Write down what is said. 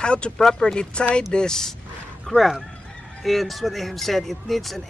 How to properly tie this crab is what I have said, it needs an